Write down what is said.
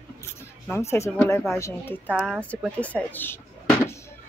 Não sei se eu vou levar, gente. Tá 57.